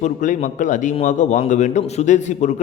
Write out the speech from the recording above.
பொருட்களை மக்கள் அதிகமாக வாங்க வேண்டும். சுதேசி பொருட்கள்.